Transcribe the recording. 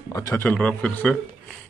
अच्छा चल रहा है फिर से।